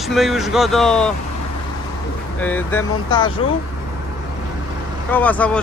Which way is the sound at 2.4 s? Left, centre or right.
Centre.